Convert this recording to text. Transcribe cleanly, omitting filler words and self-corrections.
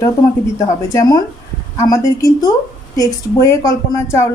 তোমাকে দিতে হবে। যেমন আমাদের কিন্তু টেক্সট বইয়ে কল্পনা চাওলা।